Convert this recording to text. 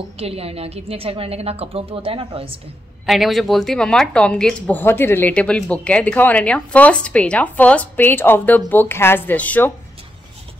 Book के लिए अनन्या की इतनी एक्साइटमेंट है कि ना कपड़ों पे होता है ना टॉयज पे। अनन्या मुझे बोलती मम्मा टॉम गेट्स बहुत ही रिलेटेबल बुक है। दिखाओ अनन्या, फर्स्ट पेज, हाँ, first page of the book has this show.